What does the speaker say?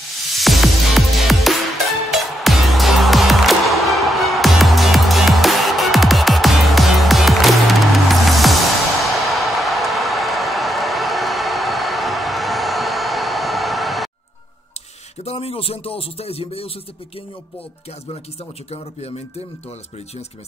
¿Qué tal, amigos? Sean todos ustedes bienvenidos a este pequeño podcast. Bueno, aquí estamos checando rápidamente todas las predicciones que me